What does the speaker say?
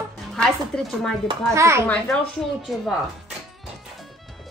Hai să trecem mai departe, că mai vreau și eu ceva.